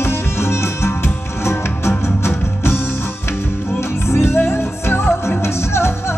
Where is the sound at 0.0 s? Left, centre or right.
Left.